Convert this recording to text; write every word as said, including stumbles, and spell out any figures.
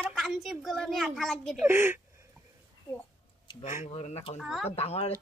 আৰু কাঞ্চিপ গলনি আঠা লাগি দে। ডাঙৰ।